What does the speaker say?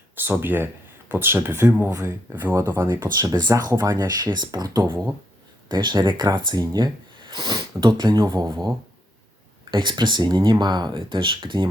W sobie potrzeby wymowy, wyładowanej potrzeby zachowania się sportowo, też rekreacyjnie, dotleniowo, ekspresyjnie. Nie ma też, gdy nie